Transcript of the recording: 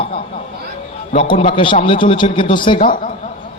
রক্ষণভাগের সামনে চলেছেন কিন্তু সেগা।